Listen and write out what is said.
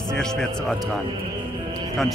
Sehr schwer zu ertragen. Kann